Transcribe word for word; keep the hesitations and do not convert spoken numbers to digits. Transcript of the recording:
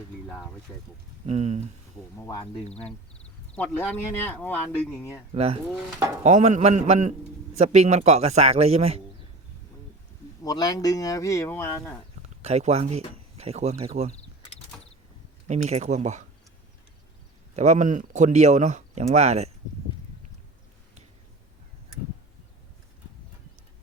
ลีลาไว้ใจผม อืม โอ้โหเมื่อวานดึงแม่งหมดเหลืออันนี้เนี้ยเมื่อวานดึงอย่างเงี้ย นะ โอ้ อ๋อมันมันมันสปริงมันเกาะกระสากเลยใช่ไหม โหมันหมดแรงดึงอะพี่เมื่อวานอ่ะ ไขควงพี่ ไขควงไขควง ไม่มีไขควงบ่แต่ว่ามันคนเดียวเนาะอย่างว่าแหละ